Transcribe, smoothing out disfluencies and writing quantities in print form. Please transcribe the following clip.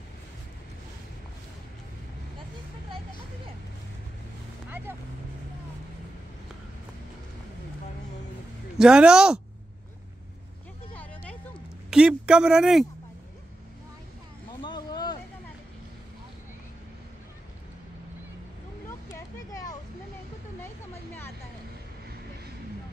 इस पे ट्राई करना तुझे। आ जाओ। Jano, कैसे जा रहे हो गाइस तुम? Keep come running. तुम लोग कैसे गया उसमें, मेरे को तो नहीं समझ में आता है।